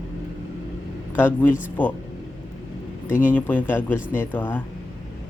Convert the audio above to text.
Cogwheels po. Tingnan nyo po yung cogwheels nito ha.